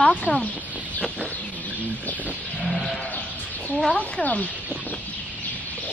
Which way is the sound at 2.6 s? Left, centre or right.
Centre.